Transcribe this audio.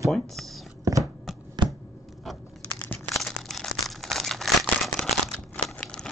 Points.